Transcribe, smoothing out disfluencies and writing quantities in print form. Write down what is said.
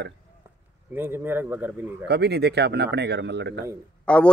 नहीं जी, मेरे घर भी नहीं गया। कभी नहीं देखा आपने अपने घर में लड़का? नहीं। अब वो।